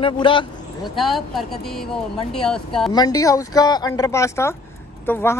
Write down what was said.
पूरा वो था परकती, वो मंडी हाउस का, मंडी हाउस का अंडरपास था, तो वहाँ।